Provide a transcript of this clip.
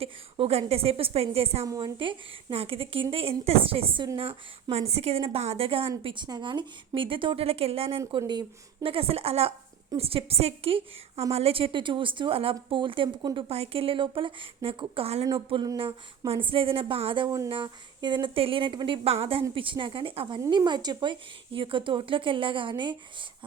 ఓ గంట సేపు స్పెండ్ చేసాము అంటే నాకైతే కింద ఎంత స్ట్రెస్ ఉన్నా, మనసుకి ఏదైనా బాధగా అనిపించినా కానీ మిద్దె తోటలకు వెళ్ళాను అనుకోండి, నాకు అసలు అలా స్టెప్స్ ఎక్కి ఆ మల్లె చెట్టు చూస్తూ అలా పూలు తెంపుకుంటూ పైకి వెళ్ళే లోపల నాకు కాళ్ళ నొప్పులున్నా, మనసులో ఏదైనా బాధ ఉన్నా, ఏదైనా తెలియనటువంటి బాధ అనిపించినా కానీ అవన్నీ మర్చిపోయి ఈ యొక్క తోటలోకి వెళ్ళగానే.